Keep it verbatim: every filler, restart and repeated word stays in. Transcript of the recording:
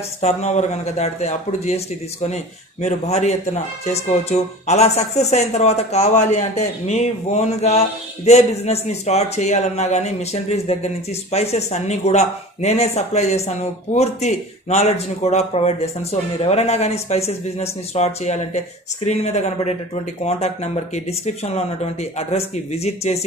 Turn over కనుక దాటితే అప్పుడు జిఎస్టీ తీసుకొని మీరు భారీ ఎత్తున చేసుకోవచ్చు. అలా సక్సెస్ అయిన తర్వాత కావాలి అంటే మీ ఓన్గా ఇదే బిజినెస్ని స్టార్ట్ చేయాలన్నా కానీ మిషనరీస్ దగ్గర నుంచి స్పైసెస్ అన్నీ కూడా నేనే సప్లై చేస్తాను, పూర్తి నాలెడ్జ్ని కూడా ప్రొవైడ్ చేస్తాను. సో మీరు ఎవరైనా కానీ స్పైసెస్ బిజినెస్ని స్టార్ట్ చేయాలంటే స్క్రీన్ మీద కనబడేటటువంటి కాంటాక్ట్ నెంబర్కి, డిస్క్రిప్షన్లో ఉన్నటువంటి అడ్రస్కి విజిట్ చేసి.